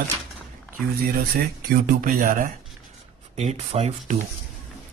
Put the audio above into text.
Q0 से Q2 पे जा रहा है 852।